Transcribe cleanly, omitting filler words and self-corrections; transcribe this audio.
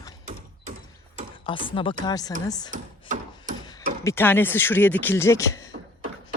Aslına bakarsanız bir tanesi şuraya dikilecek.